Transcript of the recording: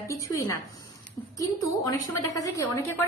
কিছুই না। কিন্তু অনেক সময় দেখা যায় কি অনেকে করে।